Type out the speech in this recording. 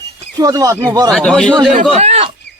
શું હતું વાતમાં? બરોબર. વાતમાં શું હતું એમ કહો?